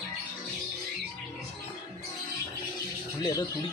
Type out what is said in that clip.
உள்ள ஏதோ துடி.